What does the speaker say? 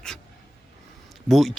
Bu.